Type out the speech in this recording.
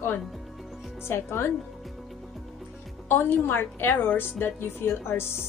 On. Second, only mark errors that you feel are